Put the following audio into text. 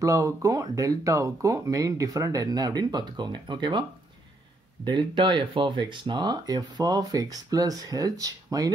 நெப்லாவுக்கும் டெல்டாவுக்கும் main different என்ன அப்படின்னு பார்த்துக்கோங்க. ஓகேவா? Delta F of எக்ஸ்னா f of x plus h minus.